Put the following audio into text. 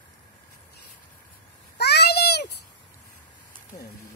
Balint!